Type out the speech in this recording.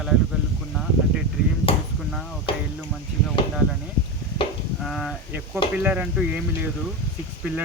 కలలు కలుకున్న, అంటే డ్రీమ్ చేసుకున్న ఒక ఇల్లు మంచిగా ఉండాలని. ఎక్కువ పిల్లర్ అంటూ ఏమీ లేదు, 6 పిల్లర్.